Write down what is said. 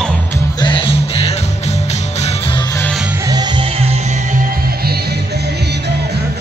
Back down.